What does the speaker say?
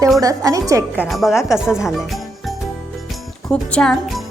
तेवढंच आणि चेक करा, बघा कसं झालं आहे. खूप छान.